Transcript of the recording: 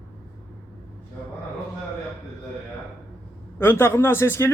Ya bana rota ayarı yap dediler ya. Ön takımdan ses geliyor.